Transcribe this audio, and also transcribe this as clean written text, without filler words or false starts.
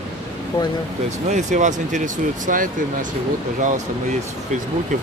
Понял. То есть, ну, если вас интересуют сайты наши, вот, пожалуйста, мы есть в Фейсбуке.